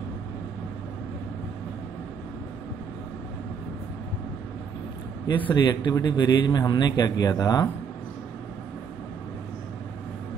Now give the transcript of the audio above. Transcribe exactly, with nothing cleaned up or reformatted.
इस reactivity varies में हमने क्या किया था?